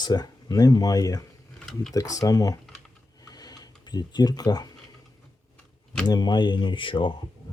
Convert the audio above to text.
Все, немає. І так само п'ятірка, немає нічого.